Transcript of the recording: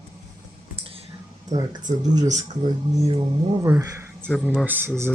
Так, це дуже складні умови. Це в нас.